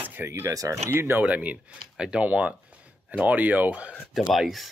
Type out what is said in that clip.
Kidding, you guys aren't. You know what I mean. I don't want an audio device.